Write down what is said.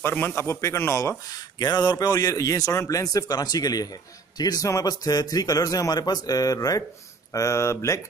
Per month आपको पे करना होगा 11,000 रुपये। और ये इंस्टॉलमेंट प्लान सिर्फ कराची के लिए है, ठीक है, जिसमें हमारे पास 3 कलर्स हैं हमारे पास, रेड, ब्लैक।